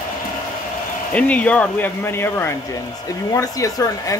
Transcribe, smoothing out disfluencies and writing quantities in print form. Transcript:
In the yard, we have many other engines. If you want to see a certain